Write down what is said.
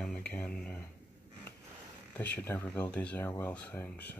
Again, they should never build these Airwheel things.